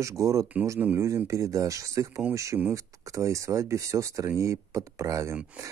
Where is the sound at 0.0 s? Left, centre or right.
Right.